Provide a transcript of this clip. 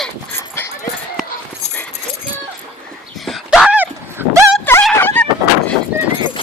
Tut! Tut!